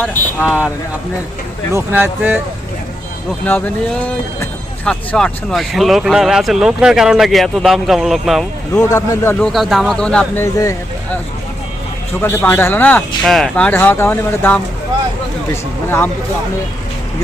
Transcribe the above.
আর আপনার লোকনাথে লোকনা হবে নি ওই 700, 800, 900। লোকনা, আচ্ছা, লোকনার কারণটা কি এত দাম কম লোকনা আম? লোক আপনার লোক আর দাম কারণে আপনি এই যে সকালে পাহাড় হলো না, হ্যাঁ। পাহাড় হওয়ার কারণে মানে দাম বেশি, মানে আম তো আপনি।